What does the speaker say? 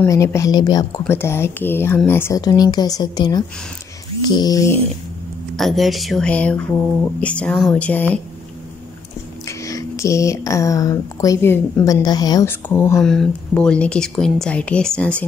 मैंने पहले भी आपको बताया कि हम ऐसा तो नहीं कर सकते ना कि अगर जो है वो इस तरह हो जाए कि कोई भी बंदा है उसको हम बोल दें कि इसको एंजाइटी है, इस तरह से।